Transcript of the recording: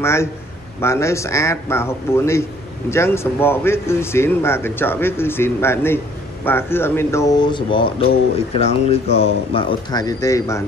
ម៉ៅបាទនៅស្អាតបាទ64នេះអញ្ចឹងសម្បកវាគឺស៊ីនបាទកញ្ចក់វាគឺស៊ីនបែបនេះបាទគឺអត់មានដូរសម្បកដូរអេក្រង់ឬក៏បាទអ៊ុតថាច់ទេបាទ។